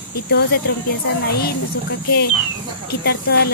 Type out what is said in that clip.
Y todos se trompiezan ahí, nos toca que quitar todas.